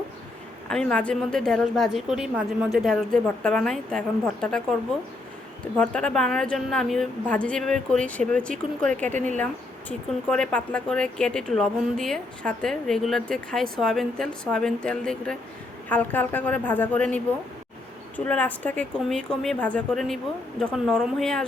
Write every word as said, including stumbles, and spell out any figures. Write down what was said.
আমি মাঝে মধ্যে ঢেঁড়স ভাজি করি, মাঝে মধ্যে ঢেঁড়স দিয়ে ভর্তা বানাই। তো এখন ভর্তাটা করব। তো ভর্তাটা বানানোর জন্য আমি ভাজি যেভাবে করি সেভাবে চিকন করে কেটে নিলাম। চিকন করে পাতলা করে কেটে একটু লবণ দিয়ে সাথে রেগুলার যে খাই সয়াবিন তেল, সয়াবিন তেল দিয়ে করে হালকা হালকা করে ভাজা করে নিব। চুলার আঁচটাকে কমিয়ে কমিয়ে ভাজা করে নিব। যখন নরম হয়ে আসবে।